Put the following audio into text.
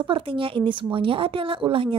Sepertinya ini semuanya adalah ulahnya.